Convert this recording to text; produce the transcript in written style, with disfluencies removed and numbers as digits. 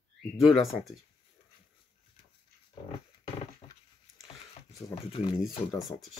De la Santé. Ce sera plutôt une ministre de la Santé.